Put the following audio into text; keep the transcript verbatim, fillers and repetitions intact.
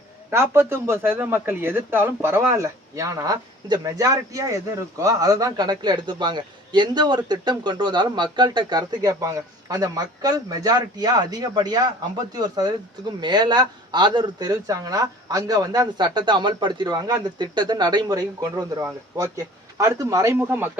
நாற்பத்தி ஒன்பது சதவீதம் மக்கள் எதிர்த்தாலும் பரவாயில்ல, ஏன்னா இந்த மெஜாரிட்டியா எது இருக்கோ அதை தான் கணக்குல எடுத்துப்பாங்க. எந்த ஒரு திட்டம் கொண்டு வந்தாலும் மக்கள்கிட்ட கருத்து கேட்பாங்க. அந்த மக்கள் மெஜாரிட்டியா அதிகப்படியா ஐம்பத்தி ஒரு சதவீதத்துக்கும் மேல ஆதரவு தெரிவிச்சாங்கன்னா அங்க வந்து அந்த சட்டத்தை அமல்படுத்திடுவாங்க, அந்த திட்டத்தை நடைமுறைக்கு கொண்டு வந்துருவாங்க. ஓகே, அடுத்து மறைமுக மக்கள்.